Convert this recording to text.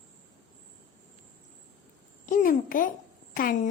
ഇനി നമുക്ക് കണ്ണ്.